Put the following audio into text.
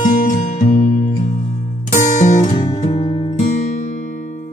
(no speech)